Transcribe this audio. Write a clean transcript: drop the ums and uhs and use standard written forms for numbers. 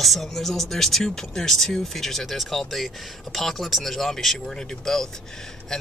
Awesome. There's two features here. There's called the Apocalypse and the Zombie Shoot. We're gonna do both. And